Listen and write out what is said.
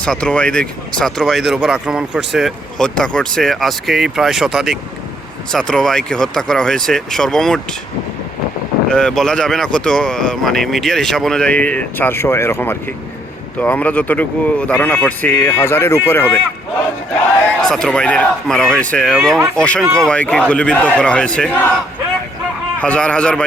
ছাত্রভাইদের উপর আক্রমণ করছে, হত্যা করছে। আজকেই প্রায় শতাধিক ছাত্রভাইকে হত্যা করা হয়েছে। সর্বমোট বলা যাবে না কত, মানে মিডিয়ার হিসাব অনুযায়ী 400 এরকম আর কি। তো আমরা যতটুকু ধারণা করছি হাজারের উপরে হবে ছাত্র ভাইদের মারা হয়েছে এবং অসংখ্য ভাইকে গুলিবিদ্ধ করা হয়েছে, হাজার হাজার।